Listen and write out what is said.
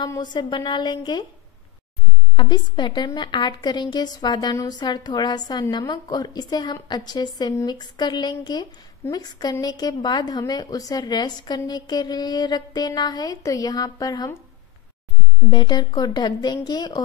हम उसे बना लेंगे। अब इस बैटर में ऐड करेंगे स्वादानुसार थोड़ा सा नमक और इसे हम अच्छे से मिक्स कर लेंगे। मिक्स करने के बाद हमें उसे रेस्ट करने के लिए रख देना है। तो यहाँ पर हम बैटर को ढक देंगे।